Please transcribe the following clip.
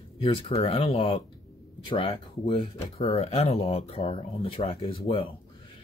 Here's Carrera Analog track with a Carrera Analog car on the track as well.